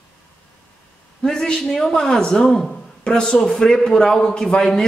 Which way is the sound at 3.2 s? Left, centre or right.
Centre.